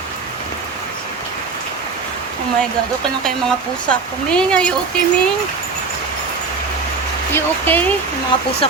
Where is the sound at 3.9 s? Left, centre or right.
Centre.